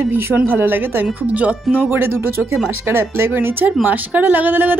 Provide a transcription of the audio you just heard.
ভীষণ ভালো লাগে। তো আমি খুব যত্ন করে দুটো চোখে মাস্কারা অ্যাপ্লাই করে নিচ্ছি। আর মাস্কারা লাগাতে লাগাতে